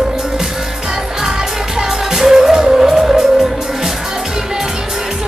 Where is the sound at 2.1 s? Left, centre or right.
Centre.